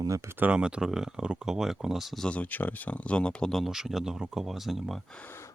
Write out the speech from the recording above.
Не 1,5-метрові рукава, як у нас зазвичай зона плодоношення одного рукава займає.